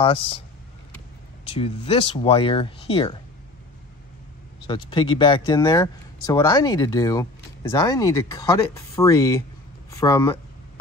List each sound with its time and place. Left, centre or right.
0.0 s speech: centre
1.6 s speech: centre
4.6 s speech: centre